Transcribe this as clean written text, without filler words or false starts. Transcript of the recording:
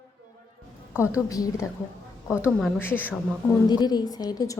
কত ভিড় দেখো, কত মানুষের সমাগম। মন্দিরের এই সাইডে।